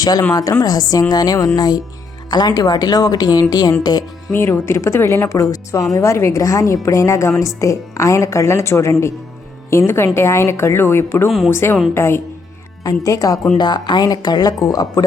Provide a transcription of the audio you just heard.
విషయాలు మాత్రం రహస్యంగానే ఉన్నాయి. అలాంటి వాటిలో ఒకటి ఏంటి అంటే, మీరు తిరుపతి వెళ్ళినప్పుడు స్వామివారి విగ్రహాన్ని ఎప్పుడైనా గమనిస్తే ఆయన కళ్ళను చూడండి. ఎందుకంటే ఆయన కళ్ళు ఎప్పుడూ మూసే ఉంటాయి. అంతేకాకుండా ఆయన కళ్ళకు అప్పుడు.